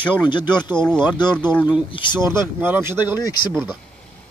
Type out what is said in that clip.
Şey olunca dört oğlu var. Dört oğlunun ikisi orada Maramşa'da kalıyor, ikisi burada.